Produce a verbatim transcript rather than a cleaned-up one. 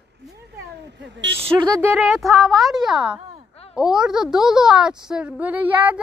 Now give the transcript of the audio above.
Nerede ötede? Şurada dere yatağı var ya. Orada dolu ağaçlar böyle yerde.